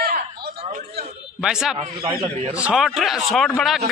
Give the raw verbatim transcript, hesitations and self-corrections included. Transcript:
भाई साहब, shot shot बड़ा।